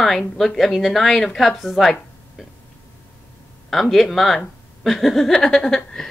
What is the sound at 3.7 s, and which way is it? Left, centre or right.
A woman's voice, centre.